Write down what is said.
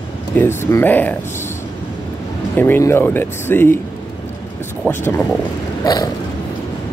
Is mass. And we know that C is questionable.